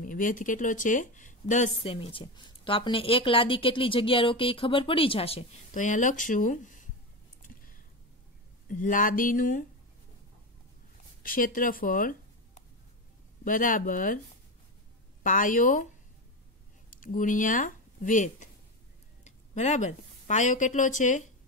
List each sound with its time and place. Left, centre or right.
0.0 s speech: left
7.4 s a sound: left
8.6 s speech: left
11.2 s speech: left
15.2 s speech: left
16.9 s speech: left